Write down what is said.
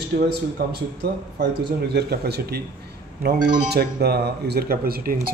This device will comes with the 5000 user capacity. Now we will check the user capacity.